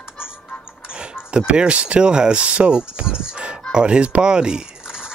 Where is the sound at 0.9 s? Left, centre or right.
Centre.